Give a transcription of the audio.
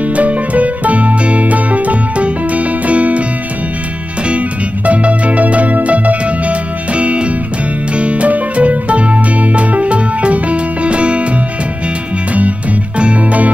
(no speech)